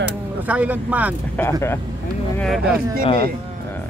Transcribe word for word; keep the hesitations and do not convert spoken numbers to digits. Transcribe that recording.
Silent man. Ano S Jimmy. Ah.